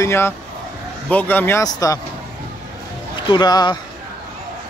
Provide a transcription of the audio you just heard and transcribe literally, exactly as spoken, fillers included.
Boga miasta, która